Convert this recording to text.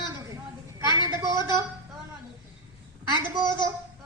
ન દુખે. કાને દબાવો તો? આ દબાવો તો?